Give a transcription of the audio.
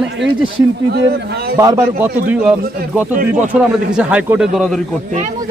এই যে শিল্পীদের বারবার গত দুই বছর আমরা দেখেছি হাইকোর্টে দৌড়াদৌড়ি করতে।